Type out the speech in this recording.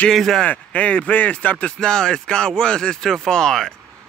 Jesus, hey, please stop the snow. It's got worse. It's too far.